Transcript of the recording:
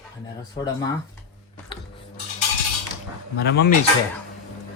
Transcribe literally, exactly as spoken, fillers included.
અને રસોડામાં મારા મમ્મી છે.